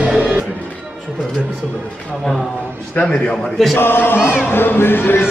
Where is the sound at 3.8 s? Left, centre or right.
Left.